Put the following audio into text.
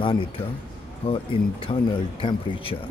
Monitor her internal temperature.